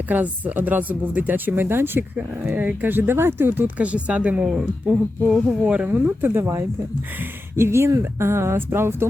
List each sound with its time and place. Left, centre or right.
0.1 s speech: right
1.6 s speech: right
3.8 s speech: right
5.8 s speech: right
7.5 s speech: right